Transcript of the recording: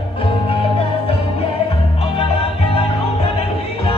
Ojalá que la lluvia decida.